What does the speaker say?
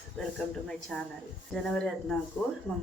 Welcome to my channel. January 14.